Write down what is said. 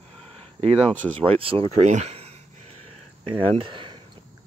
8 ounces, right silver cream. And